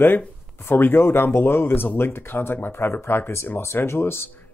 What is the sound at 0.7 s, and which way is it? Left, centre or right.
Speech, left.